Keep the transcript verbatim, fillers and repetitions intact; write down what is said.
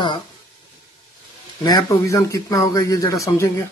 नया प्रोविजन कितना होगा ये जरा समझेंगे।